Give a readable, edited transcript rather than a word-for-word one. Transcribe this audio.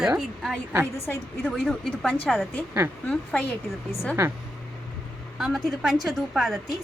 ಇದು ಸಹ ಇದು ಪಂಚಾರತಿ. 580 ರುಪೀಸ್. ಮತ್ತೆ ಇದು ಪಂಚಧೂಪಾರತಿ.